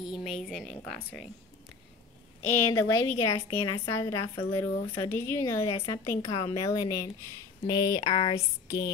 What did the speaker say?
Amazing and Glossary. And the way we get our skin, I started off a little. So did you know that something called melanin made our skin?